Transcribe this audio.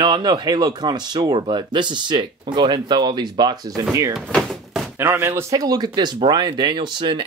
I'm no Halo connoisseur, but this is sick. We'll go ahead and throw all these boxes in here. And alright, man, let's take a look at this Bryan Danielson